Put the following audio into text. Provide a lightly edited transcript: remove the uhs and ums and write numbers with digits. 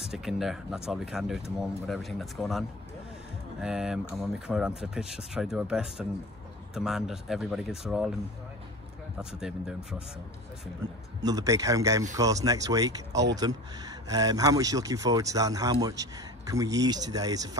Stick in there, and that's all we can do at the moment with everything that's going on. And when we come out onto the pitch, just try to do our best and demand that everybody gives their all, and that's what they've been doing for us, so it's been brilliant. Another big home game, of course, next week, Oldham. How much are you looking forward to that, and how much can we use today as a